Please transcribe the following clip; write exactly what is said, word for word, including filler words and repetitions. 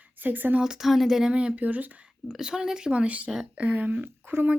seksen altı tane deneme yapıyoruz. Sonra dedi ki bana işte e, kuruma.